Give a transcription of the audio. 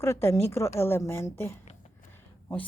Та мікроелементи. Ось.